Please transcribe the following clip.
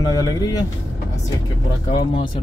De alegría. Así es que por acá vamos a hacer.